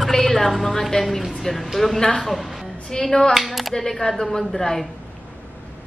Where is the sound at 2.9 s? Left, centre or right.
Centre.